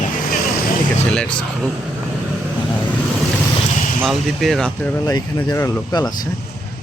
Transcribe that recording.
ঠিক আছে, let's go. মালদ্বীপে রাতের বেলা এখানে যারা লোকাল আছে।